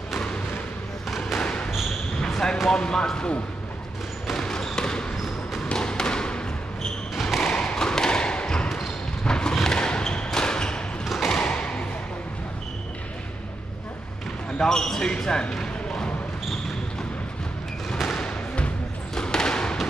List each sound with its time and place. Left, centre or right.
1.4 s basketball bounce: left
2.7 s speech: centre
4.3 s basketball bounce: centre
7.2 s a sound: centre
7.4 s thump: centre
8.6 s basketball bounce: centre
9.2 s a sound: left
11.1 s a sound: centre
11.4 s thump: left
14.6 s speech: centre
15.5 s basketball bounce: centre
18.1 s thump: left
19.1 s a sound: centre